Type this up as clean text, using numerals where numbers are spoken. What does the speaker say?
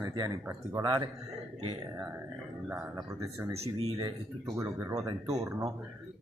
Tiene in particolare che la protezione civile e tutto quello che ruota intorno.